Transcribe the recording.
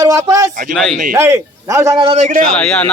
वापस अजिबात नाही. नाही. नाव सांगा दादा इकडे. चला या.